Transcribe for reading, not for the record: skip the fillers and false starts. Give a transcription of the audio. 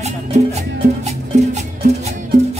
(no speech)